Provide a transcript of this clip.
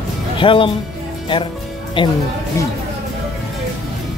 Helm RMB.